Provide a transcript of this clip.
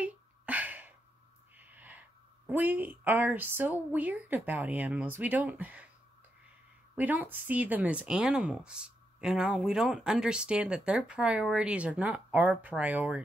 We are so weird about animals. We don't see them as animals. You know, we don't understand that their priorities are not our priorities.